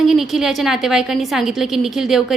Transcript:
निखिल याच्या नातेवाईकांनी सांगितलं की निखिल देवकर.